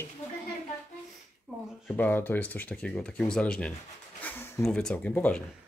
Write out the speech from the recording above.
Mogę herbatę? Możesz. Chyba to jest coś takiego, takie uzależnienie. Mówię całkiem poważnie.